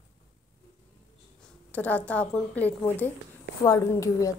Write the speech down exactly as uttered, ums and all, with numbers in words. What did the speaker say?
तर आता आपण प्लेटमध्ये वाढून घेऊयात.